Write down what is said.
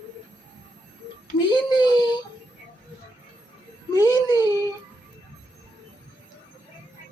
Mini. Mini.